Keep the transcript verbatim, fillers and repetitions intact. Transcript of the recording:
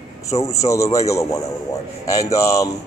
So, so the regular one I would want. And um,